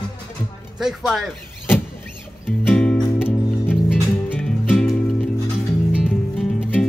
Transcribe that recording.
Take five.